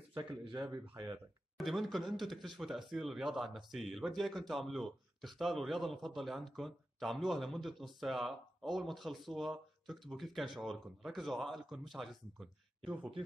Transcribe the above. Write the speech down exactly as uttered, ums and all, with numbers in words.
بشكل إيجابي بحياتك. بدي منكم أنتم تكتشفوا تأثير الرياضة على النفسية. اللي بدي إياكم تعملوه، تختاروا الرياضة المفضلة عندكم، تعملوها لمدة نص ساعة، أول ما تخلصوها تكتبوا كيف كان شعوركم، ركزوا على عقلكم مش على جسمكم، شوفوا كيف.